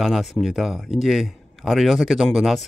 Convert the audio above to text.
낳았습니다. 이제 알을 6개 정도.